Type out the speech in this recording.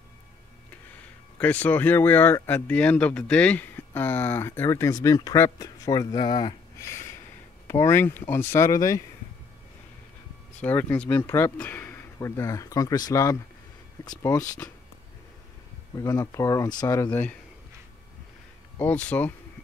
Okay, so here we are at the end of the day. Everything's been prepped for the pouring on Saturday. So everything's been prepped for the concrete slab exposed. We're gonna pour on Saturday. Also,